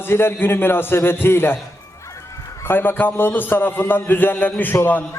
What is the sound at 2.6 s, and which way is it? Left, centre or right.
A man's voice, left.